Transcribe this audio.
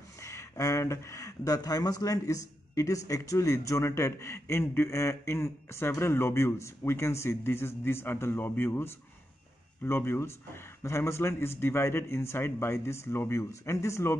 And the thymus gland is actually zonated in several lobules. We can see these are the lobules. The thymus gland is divided inside by these lobules, and these